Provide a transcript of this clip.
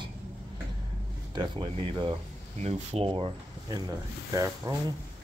Definitely need a new floor in the bathroom.